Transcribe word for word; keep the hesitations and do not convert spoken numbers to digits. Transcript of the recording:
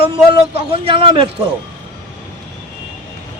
বললো তখন জানাবে তো।